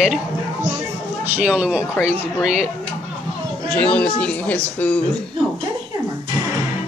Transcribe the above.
Yes. She only wants crazy bread. Jalen is eating his food. No, get a hammer.